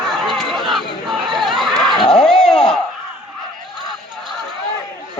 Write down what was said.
ఆ!